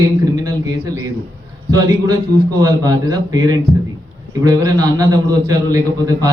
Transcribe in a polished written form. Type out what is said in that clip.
ఏం criminal case లేదు. So అది కూడా చూసుకోవాలి బాధ్యత పేరెంట్స్ అది. ఇప్పుడు ఎవరైనా అన్నదమ్ముడు వచ్చారు, లేకపోతే.